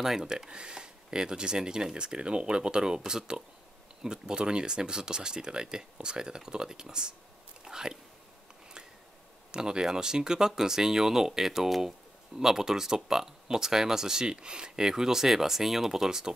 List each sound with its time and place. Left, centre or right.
0.0 s speech: centre
9.5 s speech: centre